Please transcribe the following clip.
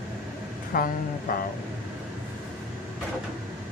汤宝。